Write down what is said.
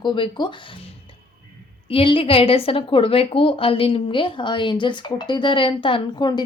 ಅನ್ಕೋಬೇಕು. ಎಲ್ಲಿ ಗೈಡೆನ್ಸನ್ನು ಕೊಡಬೇಕು ಅಲ್ಲಿ ನಿಮಗೆ ಏಂಜಲ್ಸ್ ಕೊಟ್ಟಿದ್ದಾರೆ ಅಂತ ಅಂದ್ಕೊಂಡಿದ್ದೀನಿ.